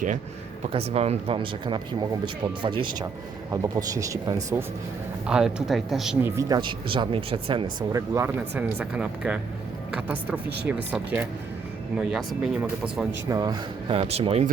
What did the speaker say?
Pokazywałem Wam, że kanapki mogą być po 20 albo po 30 pensów, ale tutaj też nie widać żadnej przeceny. Są regularne ceny za kanapkę, katastroficznie wysokie. No ja sobie nie mogę pozwolić przy moim